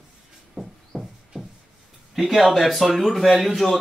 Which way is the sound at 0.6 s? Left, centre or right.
Right.